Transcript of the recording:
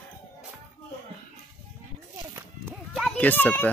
किस सब पे?